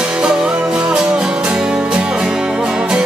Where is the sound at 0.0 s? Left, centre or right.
Centre.